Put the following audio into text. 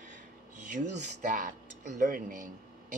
Use that learning.